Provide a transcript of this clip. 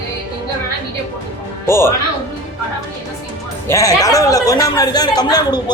எங்க வேணா வீடியோ போட்டுக்கோங்க. ஓ. ஆனா உங்களுக்கு கடவுள் என்ன செய்யுமோ ஏன் கடவுள்ல கொஞ்ச முன்னாடி தான் கம்ப்ளைண்ட் கொடுக்க.